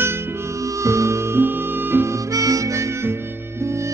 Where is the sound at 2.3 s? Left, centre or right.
Right.